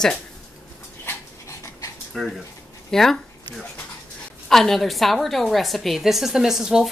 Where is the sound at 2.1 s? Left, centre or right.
Centre.